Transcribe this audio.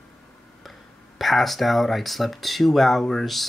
Passed out. I'd slept 2 hours.